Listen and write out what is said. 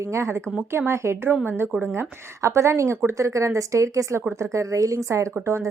அதுக்கு முக்கியமாக ஹெட்ரூம் வந்து கொடுங்க. அப்போ தான் நீங்கள் கொடுத்துருக்கிற அந்த ஸ்டேர் கேஸில் கொடுத்துருக்கிற ரெயிலிங்ஸாக இருக்கட்டும், அந்த